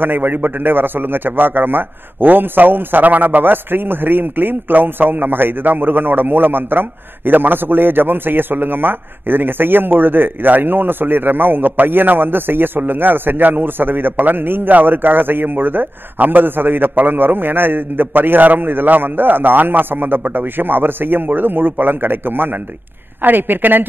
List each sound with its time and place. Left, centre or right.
0.0 s a man's voice: right